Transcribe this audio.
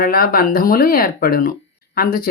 మరలా బంధములు ఏర్పడును. అందుచే.